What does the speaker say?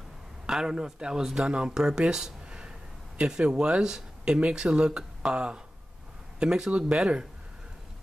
I don't know if that was done on purpose. If it was, it makes it look better.